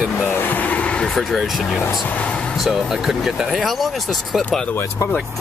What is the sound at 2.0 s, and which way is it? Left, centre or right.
Speech, left.